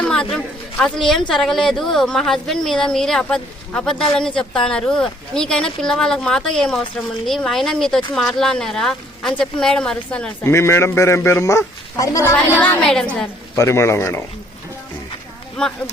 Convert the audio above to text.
మాత్రం అసలు ఏం జరగలేదు, మా హస్బెండ్ మీద మీరే అబద్ధాలన్నీ చెప్తున్నారు, మీకైనా పిల్లవాళ్ళకి మాతో ఏం అవసరం ఉంది, అయినా మీతో వచ్చి మాట్లాడినారా అని చెప్పి మేడం అరుస్తున్నారు సార్. మీ మేడం పేరు ఏం పేరమ్మా? Parimala madam sir. Parimala madam.